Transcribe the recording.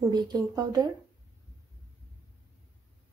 Baking powder.